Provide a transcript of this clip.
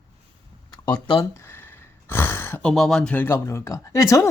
어떤 어마어마한 결과물이 올까? 저는.